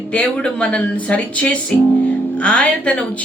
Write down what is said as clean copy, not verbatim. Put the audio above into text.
దేవుడు మనల్ని సరిచేసి ఆయన తన.